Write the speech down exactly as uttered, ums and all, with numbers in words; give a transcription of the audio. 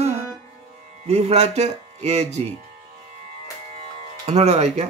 B flat A G. ഒന്നുകൂടെ വായിക്കാം.